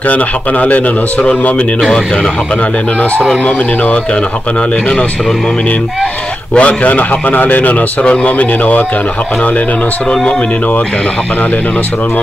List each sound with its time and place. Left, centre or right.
0.1 s a man's voice: left
6.5 s a man's voice: left
8.1 s a man's voice: left